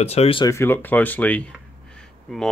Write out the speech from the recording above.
Two, so if you look closely, you might